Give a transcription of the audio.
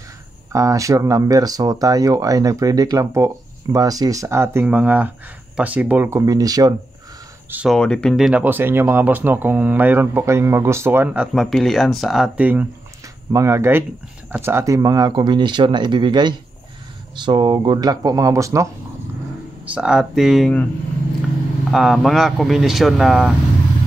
sure number. So tayo ay nag-predict lang po base sa ating mga possible combination. So depende na po sa inyo mga boss, no, kung mayroon po kayong magustuhan at mapilian sa ating mga guide at sa ating mga combination na ibibigay. So good luck po mga boss, no, sa ating mga combination na.